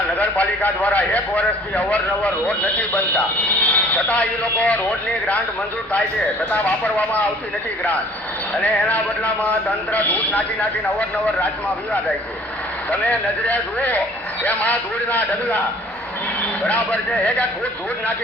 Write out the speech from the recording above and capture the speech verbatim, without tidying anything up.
નગરપાલિકા દ્વારા એક વર્ષથી અવારનવાર રોડ નથી બનતા, છતાં એ લોકો રોડની ગ્રાન્ટ મંજૂર થાય છે છતાં વાપરવામાં આવતી નથી ગ્રાન્ટ, અને એના બદલામાં તંત્ર ધૂળ નાખી નાખીને અવારનવાર રાતમાં વિવા જાય છે. તમે નજરે જુઓ એમાં ધૂળના ઢગલા, બરાબર છે, એક એક ફૂટ ધૂળ નાખી.